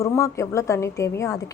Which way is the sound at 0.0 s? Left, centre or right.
Centre.